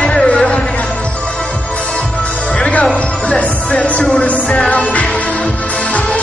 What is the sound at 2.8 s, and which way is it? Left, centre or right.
Music, left.